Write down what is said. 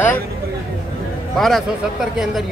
1270 के अंदर।